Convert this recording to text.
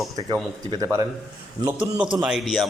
থেকেও মুক্তি পেতে পারেন। নতুন নতুন আইডিয়া।